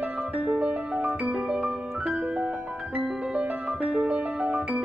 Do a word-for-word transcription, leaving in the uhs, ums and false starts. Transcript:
(no speech)